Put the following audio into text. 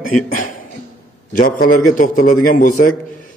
Jabhalarga to'xtaladigan bo'lsak,